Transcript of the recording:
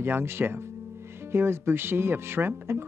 Young chef. Here is bouchie of shrimp and